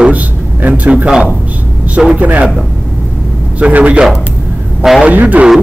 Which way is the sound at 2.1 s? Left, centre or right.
Right.